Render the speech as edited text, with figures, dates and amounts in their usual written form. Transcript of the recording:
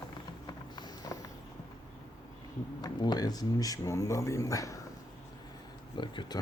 Bu ezilmiş mi? Onu da alayım da. Bu da kötü.